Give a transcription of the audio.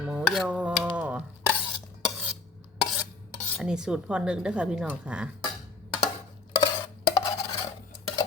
หมูยอ อันนี้สูตรพ่อนึกเด้อค่ะพี่น้องค่ะ